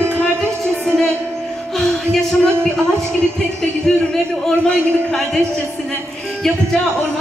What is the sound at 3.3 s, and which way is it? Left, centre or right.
A man's voice, centre.